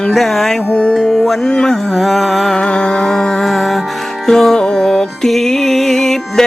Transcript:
ได้หวนมา โลกทิพย์แ